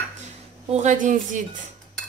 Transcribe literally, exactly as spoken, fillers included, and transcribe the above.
وغادي نزيد.